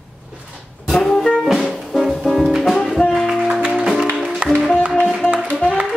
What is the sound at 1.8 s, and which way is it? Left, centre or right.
Music, centre.